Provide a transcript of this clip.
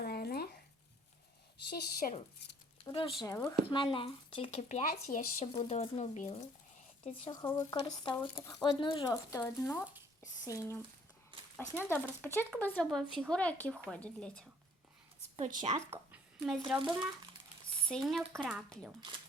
Зелених, шість рожевих. У мене тільки 5, я ще буду одну білу для цього використовувати, одну жовту, одну синю. Ось, ну добре, спочатку ми зробимо фігури, які входять для цього. Спочатку ми зробимо синю краплю.